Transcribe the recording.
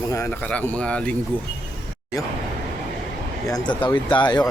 Mga nakaraang mga linggo. Yan, tatawid tayo.